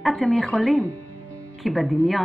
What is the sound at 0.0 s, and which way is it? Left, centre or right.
Speech, centre.